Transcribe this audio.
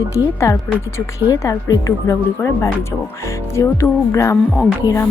দিয়ে তারপরে কিছু খেয়ে তারপরে একটু ঘোরাঘুরি করে বাড়ি যাব। যেহেতু গ্রাম।